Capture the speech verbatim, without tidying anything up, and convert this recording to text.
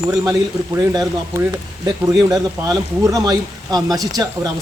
ചൂരൽമലയിൽ ഒരു പുഴയുണ്ടായിരുന്നു. ആ പുഴയുടെ കുറുകെ ഉണ്ടായിരുന്ന പാലം പൂർണ്ണമായും ആ, നശിച്ച ഒരവസ്ഥ.